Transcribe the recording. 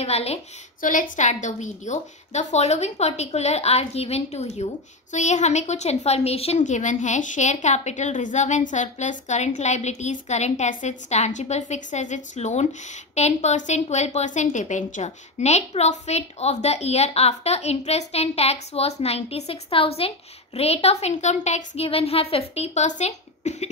वाले। So let's start the video. The following particular are given to you. So ये हमें कुछ information given है। Share capital, reserve and surplus, current liabilities, current assets, tangible fixed assets, loan 10%, 12% debenture. Net profit of the year after interest and tax was 96,000. Rate of income tax given है 50%।